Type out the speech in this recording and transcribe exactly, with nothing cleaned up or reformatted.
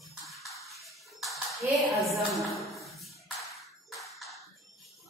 A Azam.